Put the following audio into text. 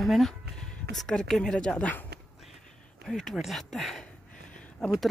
में ना, उस करके मेरा ज़्यादा वेट बढ़ जाता है। अब।